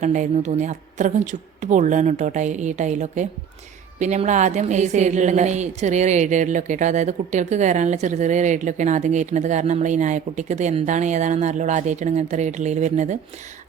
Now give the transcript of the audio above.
ഉണ്ടായിരുന്നു തോന്നി. അത്രക്കും ചുട്ടു പൊള്ളാണ് കേട്ടോ ഈ ടൈലൊക്കെ. പിന്നെ നമ്മൾ ആദ്യം ഈ സൈഡിലുള്ള ഇങ്ങനെ ഈ ചെറിയ റൈഡുകളിലൊക്കെ കേട്ടോ, അതായത് കുട്ടികൾക്ക് കയറാനുള്ള ചെറിയ ചെറിയ റൈഡിലൊക്കെയാണ് ആദ്യം കയറ്റുന്നത്. കാരണം നമ്മൾ ഈ നായക്കുട്ടിക്ക് ഇത് എന്താണ് ഏതാണെന്ന് അറിയുള്ളൂ, ആദ്യമായിട്ടാണ് ഇങ്ങനത്തെ റൈഡുകളിൽ വരുന്നത്.